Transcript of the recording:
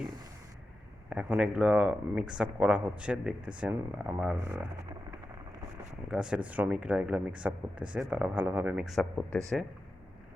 এখন এগুলো mix up করা হচ্ছে, দেখতেছেন আমার গাছের শ্রমিকরা এগুলো মিক্স আপ করতেছে, তারা ভালোভাবে মিক্স আপ করতেছে।